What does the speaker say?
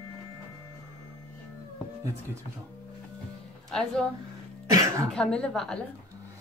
Jetzt geht's wieder. Also, die Kamille war alle.